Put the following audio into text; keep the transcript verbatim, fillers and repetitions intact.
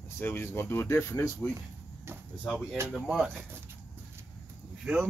I said we just gonna do it different this week. That's how we ended the month. You feel me?